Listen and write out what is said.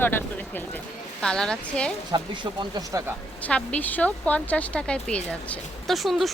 Order করে ফেলবেন। Colour আছে। 2650 টাকা। 2650 টাকায় পেয়ে যাচ্ছেন। তো সুন্দর।